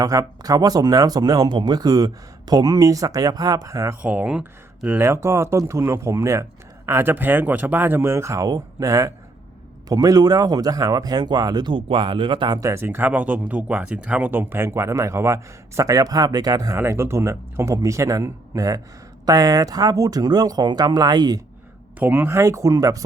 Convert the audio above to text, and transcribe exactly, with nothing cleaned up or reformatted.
ครับคำว่าสมน้ำสมเนื้อของผมก็คือ ผมมีศักยภาพหาของ แล้วก็ต้นทุนของผมเนี่ยอาจจะแพงกว่าชาวบ้านชาวเมืองเขานะฮะ ผมไม่รู้นะว่าผมจะหาว่าแพงกว่าหรือถูกกว่า หรือก็ตามแต่สินค้าบางตัวผมถูกกว่าสินค้าบางตัวแพงกว่านั่นหมายความว่าศักยภาพในการหาแหล่งต้นทุนนะของผมมีแค่นั้นนะฮะแต่ถ้าพูดถึงเรื่องของกำไร ผมให้คุณแบบ